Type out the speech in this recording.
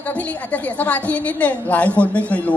กับพี่ลิงอาจจะเสียสมาธินิดนึง หลายคนไม่เคยรู้